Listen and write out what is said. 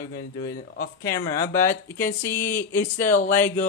I'm gonna do it off camera, but you can see it's the Lego.